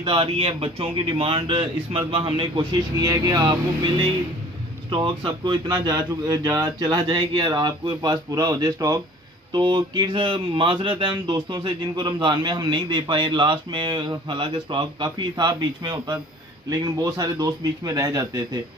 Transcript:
आ रही है बच्चों की डिमांड। इस मरतबा हमने कोशिश की है कि आपको पहले ही स्टॉक सबको इतना चला जाए कि यार आपके पास पूरा हो जाए स्टॉक। तो किड्स माजरत है उन दोस्तों से जिनको रमज़ान में हम नहीं दे पाए। लास्ट में हालांकि स्टॉक काफ़ी था, बीच में होता, लेकिन बहुत सारे दोस्त बीच में रह जाते थे।